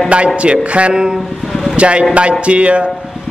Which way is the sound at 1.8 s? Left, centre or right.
Right.